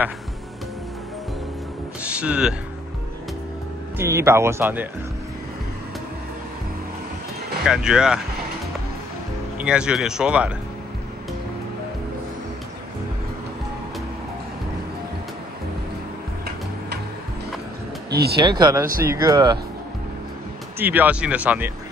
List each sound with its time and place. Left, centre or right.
2.0 s speech: centre
4.0 s speech: centre
7.6 s speech: centre
9.6 s speech: centre
18.1 s speech: right
18.4 s speech: centre
20.8 s speech: centre